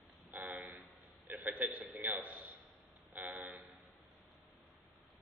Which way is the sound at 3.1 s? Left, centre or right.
Right.